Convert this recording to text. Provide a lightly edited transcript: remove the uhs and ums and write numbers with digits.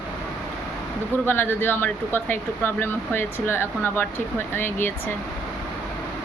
দুপুরবেলা যদিও আমার একটু কথা একটু প্রবলেম হয়েছিল, এখন আবার ঠিক হয়ে গিয়েছে।